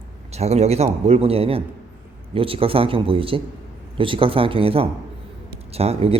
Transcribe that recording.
자, 그럼 여기서 뭘 보냐면 요 직각삼각형 보이지? 요 직각삼각형에서 자, 여기.